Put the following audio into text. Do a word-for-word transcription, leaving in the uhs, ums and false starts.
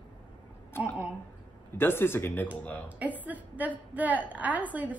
Uh-uh. It does taste like a nickel though. It's the, the, the, honestly, the